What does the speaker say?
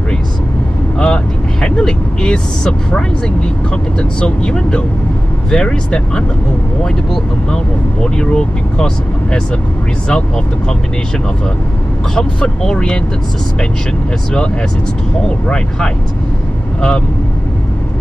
Race. The handling is surprisingly competent. So even though there is that unavoidable amount of body roll because as a result of the combination of a comfort-oriented suspension as well as its tall ride height,